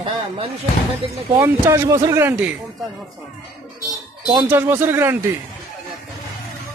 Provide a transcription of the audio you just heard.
50 বছর গ্যারান্টি, 50 বছর গ্যারান্টি।